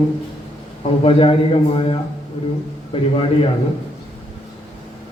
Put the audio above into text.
ഔപചാരികമായ ഒരു പരിപാടിയാണ്.